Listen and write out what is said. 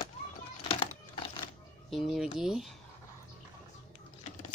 Ini lagi.